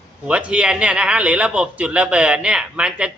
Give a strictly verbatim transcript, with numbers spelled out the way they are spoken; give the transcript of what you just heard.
หัวเทียนเนี่ยนะฮะหรือระบบจุดระเบิดเนี่ยมันจะ